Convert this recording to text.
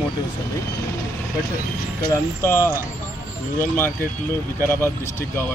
Motifs అండి. But ఇక్కడ అంతా రూరల్ మార్కెట్లు వికారాబాద్ డిస్టిక్ కాబట్టి.